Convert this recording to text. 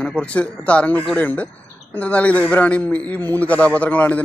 അങ്ങനെ കുറച്ച് താരങ്ങൾ കൂടെ ഉണ്ട്. എന്നിരുന്നാലും ഇവരാണ് ഈ മൂന്ന് കഥാപാത്രങ്ങളാണ്.